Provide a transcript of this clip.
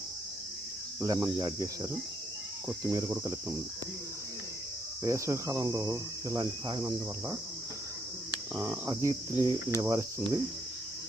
Lemon add చేశారు, కొత్తిమీర కూడా కలిపి ఉంది. వేసవికాలంలో ఇలాంటి తాగినందువల్ల అజీర్తిని నివారిస్తుంది.